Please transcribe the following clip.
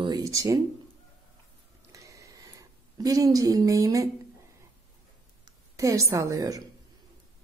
İçin birinci ilmeğimi ters alıyorum.